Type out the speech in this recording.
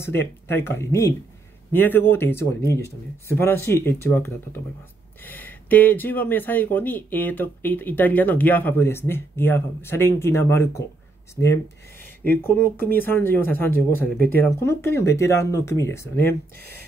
スで大会2位、205.15で2位でしたね。素晴らしいエッジワークだったと思います。で、10番目最後に、イタリアのギアファブですね。ギアファブ。シャレンキナ・マルコですね。この組34歳、35歳のベテラン。この組もベテランの組ですよね。